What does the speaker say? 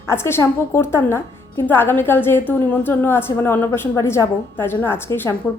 আজকে শ্যাম্পু করতাম না, কিন্তু আগামীকাল যেহেতু নিমন্ত্রণ আছে, মানে অন্নপ্রাশন বাড়ি যাব, তাই জন্য আজকেই শ্যাম্পুর।